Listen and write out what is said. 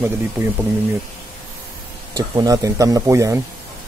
Madali po yung pag-mute. Check po natin. Tama na po yan.